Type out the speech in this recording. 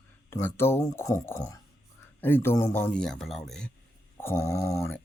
ဒီမှာ3ခွန်ခွန်အဲ့ဒီ3လုံးပေါင်းခြင်းကဘယ်လောက်လဲခွန်တဲ့။